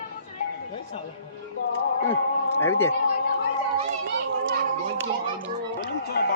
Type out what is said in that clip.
Heavy.